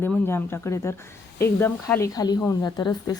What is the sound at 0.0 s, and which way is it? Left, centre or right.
Speech, left.